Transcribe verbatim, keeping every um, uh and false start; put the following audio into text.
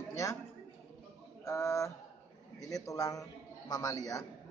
Selanjutnya uh, ini tulang mamalia.